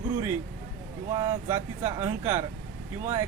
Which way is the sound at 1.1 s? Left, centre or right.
Centre.